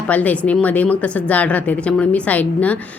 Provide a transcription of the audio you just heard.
थापायला द्यायचं नाही, मध्ये मग तसंच जाड राहते. त्याच्यामुळे मी साईडनं.